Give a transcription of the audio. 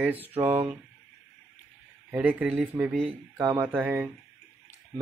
Strong, headache relief में भी काम आता है।